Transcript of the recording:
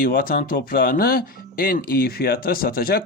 Vatan toprağını en iyi fiyata satacak.